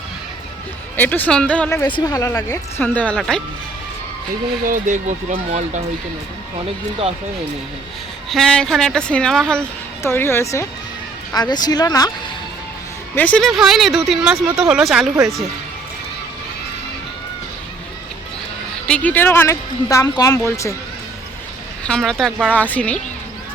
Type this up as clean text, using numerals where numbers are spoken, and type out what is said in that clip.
একটু সন্ধে হলে বেশি ভালো লাগে, সন্ধেবেলাটায়। সেইখানে চলো দেখবো কিরকম মলটা হয়েছে নতুন, অনেকদিন তো আসাই হয়নি এখানে। হ্যাঁ, এখানে একটা সিনেমা হল তৈরি হয়েছে, আগে ছিল না, বেশি দিন হয়নি, 2-3 মাস মতো হলো চালু হয়েছে। টিকিটেরও অনেক দাম কম বলছে, আমরা তো একবারও আসিনি।